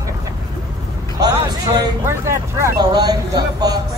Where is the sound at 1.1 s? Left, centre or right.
Centre.